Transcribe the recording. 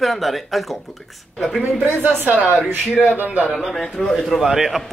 Per andare al Computex. La prima impresa sarà riuscire ad andare alla metro e trovare